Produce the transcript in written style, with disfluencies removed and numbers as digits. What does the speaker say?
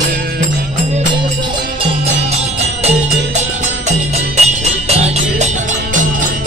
(no speech)